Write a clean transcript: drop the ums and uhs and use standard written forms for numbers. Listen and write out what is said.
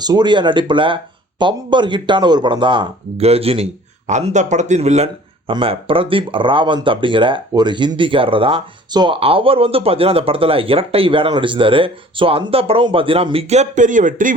சூர்யா நடிப்பில் பம்பர் ஹிட்டான ஒரு படம் தான் கஜினி. அந்த படத்தின் வில்லன் நம்ம பிரதீப் ராவந்த் அப்படிங்கிற ஒரு ஹிந்திக்காரர் தான். ஸோ அவர் வந்து பார்த்தீங்கன்னா அந்த படத்தில் இரட்டை வேடம் நடிச்சிருந்தார். ஸோ அந்த படமும் பார்த்தீங்கன்னா மிகப்பெரிய வெற்றி.